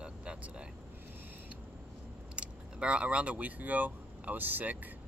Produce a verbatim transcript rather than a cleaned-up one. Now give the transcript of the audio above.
That, that today. About around a week ago, I was sick.